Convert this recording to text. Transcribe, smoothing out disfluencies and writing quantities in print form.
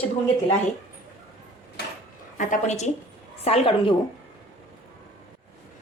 धुवून घेतलेला आहे. आता आपण याची साल काढून घेऊ.